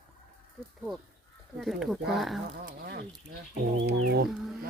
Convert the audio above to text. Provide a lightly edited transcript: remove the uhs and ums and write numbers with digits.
จุดธูป จุดธูปขอเอา โอ้